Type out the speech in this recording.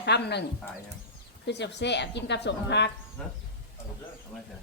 คำหนึ่ง ตายยัง คือแซ่บๆ กินกับส้มผัก ฮะ เอาเด้อ เอามาใส่